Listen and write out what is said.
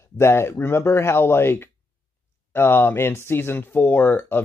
That, remember how, like, in season 4 of